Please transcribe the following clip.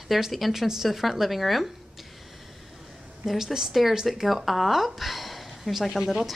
There's the entrance to the front living room. There's the stairs that go up. There's like a little